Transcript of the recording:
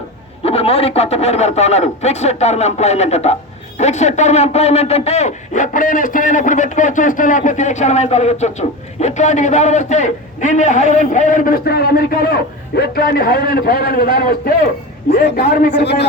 ఇప్పుడు మోడీ కొత్త పేరు పెడతా ఉన్నాడు, fixed term employment అట. Fixed term employment అంటే ఎప్పుడైనా ఇష్టమైనప్పుడు పెట్టుకోవచ్చు, ఇష్టం లేకపోతే ఏ క్షణమైన తొలగించవచ్చు. ఇట్లాంటి విధానం వస్తే దీన్ని hire and fire అని పిలుస్తున్నారు అమెరికాలో. ఎట్లాంటి hire and fire అని విధానం వస్తే ఏ కార్మికుడికైనా.